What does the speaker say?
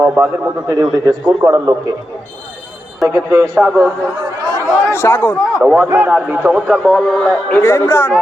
বাঘের মতো তেড়ে উঠেছে স্কোর করার লক্ষ্যে। এক্ষেত্রে সাগর। সাগর। One man army, চমৎকার বল। ইমরান।